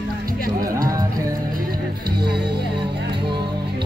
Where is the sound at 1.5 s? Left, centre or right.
Right.